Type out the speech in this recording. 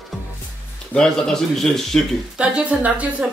Guys, I can see the chair is shaking. That's your turn, that's your turn.